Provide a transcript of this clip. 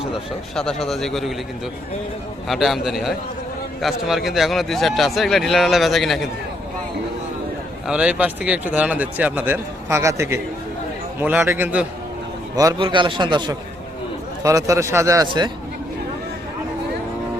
দর্শক, সাদা সাদা যে গরুগুলি কিন্তু হাটে আমদানি হয়, কাস্টমার কিন্তু এখনো দুই চারটা আছে, এগুলো ঢিলা ঢালা বেচা কিনা। কিন্তু আমরা এই পাশ থেকে একটু ধারণা দিচ্ছি আপনাদের ফাঁকা থেকে। মূল হাটে কিন্তু ভরপুর কালেকশন দর্শক, থরে থরে সাজা আছে।